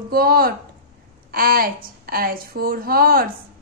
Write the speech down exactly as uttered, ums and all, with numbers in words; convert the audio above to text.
Goat. H. H for horse.